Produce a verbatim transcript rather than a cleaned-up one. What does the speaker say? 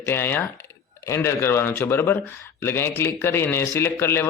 તે અહીંયા એન્ટર કરવાનું છે, બરાબર? એટલે કે અહીં ક્લિક કરીને સિલેક્ટ કરી લેવાનું.